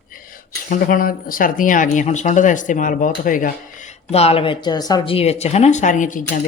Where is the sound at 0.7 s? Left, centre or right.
Left.